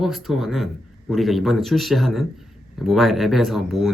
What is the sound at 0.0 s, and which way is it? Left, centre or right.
Speech, centre.